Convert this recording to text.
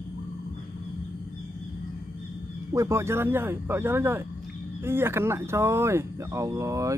Wih, bawa jalan coy, bawa jalan coy. Iya kena coy. Ya Allah.